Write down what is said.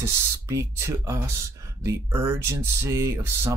To speak to us the urgency of something.